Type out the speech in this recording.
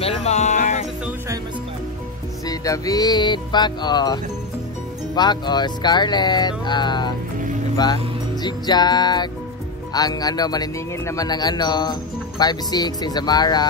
Melmar. Si David, Pak oh. Pak oh, Scarlett, diba? Jigjag, ang ano, maniningil naman ng ano, 5-6 si Zamara.